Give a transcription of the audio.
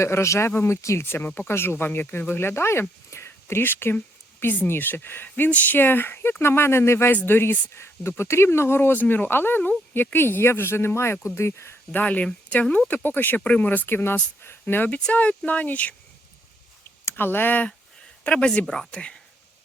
Рожевими кільцями. Покажу вам, як він виглядає трішки пізніше. Він ще, як на мене, не весь доріс до потрібного розміру, але, ну, який є, вже немає куди далі тягнути. Поки що приморозки в нас не обіцяють на ніч, але треба зібрати.